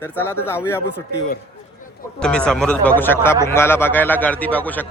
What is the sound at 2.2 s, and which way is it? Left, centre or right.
Speech, centre.